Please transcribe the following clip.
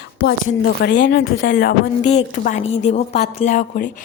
পছন্দ করে, জানো তো। তাই লবণ দিয়ে একটু বানিয়ে দেবো পাতলা করে।